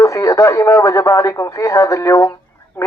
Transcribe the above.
في أداء ما وجب عليكم في هذا اليوم.